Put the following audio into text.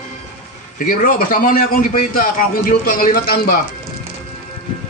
Sige bro, basta mo na akong gipangita, akong giluto ang alinatan ba.